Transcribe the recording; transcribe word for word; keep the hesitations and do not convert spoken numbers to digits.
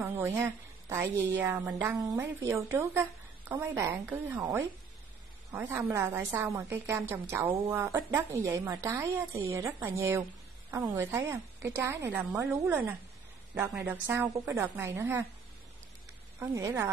Mọi người ha. Tại vì mình đăng mấy video trước á, có mấy bạn cứ hỏi hỏi thăm là tại sao mà cây cam trồng chậu ít đất như vậy mà trái thì rất là nhiều. Đó, mọi người thấy không? Cái trái này là mới lú lên nè, đợt này đợt sau của cái đợt này nữa ha. Có nghĩa là.